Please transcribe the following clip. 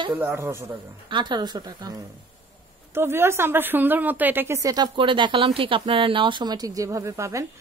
তাহলে 1800 টাকা। 1800 টাকা। তো ভিউয়ার্স, আমরা সুন্দর মতো এটাকে সেট আপ করে দেখালাম, ঠিক আপনারা নেওয়ার সময় ঠিক যেভাবে পাবেন।